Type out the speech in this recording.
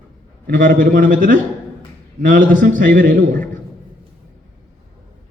என்ன வர பெருமானம் எத்தனை? 4.07 வோல்ட்.